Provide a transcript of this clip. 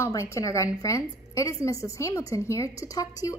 All my kindergarten friends, it is Mrs. Hamilton here to talk to you